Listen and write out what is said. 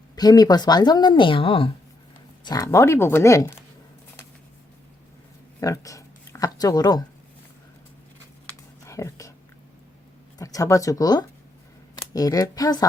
뱀이 벌써 완성됐네요. 자, 머리 부분을 이렇게 앞쪽으로 이렇게 딱 접어주고 얘를 펴서.